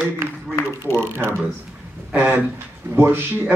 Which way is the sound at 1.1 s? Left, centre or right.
Right.